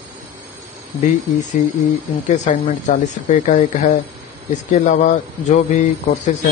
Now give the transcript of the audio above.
DECE, इनके assignment 40 रुपये का एक है। इसके अलावा जो भी कोर्सेज हैं।